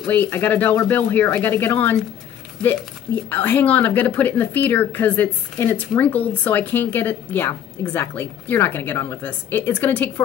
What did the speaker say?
Wait, I got a dollar bill here. I got to get on. Hang on, I've got to put it in the feeder because it's wrinkled, so I can't get it. Yeah, exactly. You're not going to get on with this. It's going to take